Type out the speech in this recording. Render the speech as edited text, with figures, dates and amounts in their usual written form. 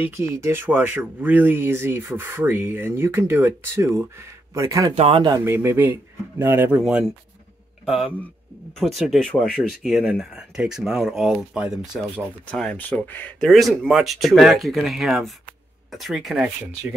Leaky dishwasher really easy for free, and you can do it too, but it kind of dawned on me, maybe not everyone puts their dishwashers in and takes them out all by themselves all the time. So there isn't much to it. Back, you're going to have three connections. You're